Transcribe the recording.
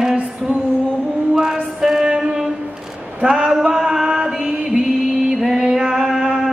Ez dugu ahazten, ta hau adibidea.